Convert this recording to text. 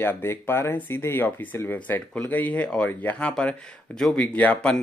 आप देख पा रहे हैं सीधे ही ऑफिशियल वेबसाइट खुल गई है और यहाँ पर जो विज्ञापन।